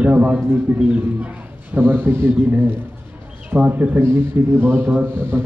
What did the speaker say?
वादनी के लिए भी समर्पित ये दिन है। तो आज के संगीत के लिए बहुत बहुत।